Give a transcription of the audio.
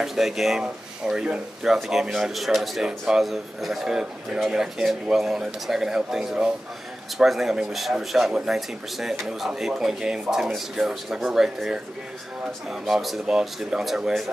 After that game, or even throughout the game, I just try to stay positive as I could. I mean, I can't dwell on it. It's not going to help things at all. Surprising thing, I mean, we shot, what, 19%, and it was an 8-point game with 10 minutes to go. So it's like we're right there. Obviously, the ball just didn't bounce our way.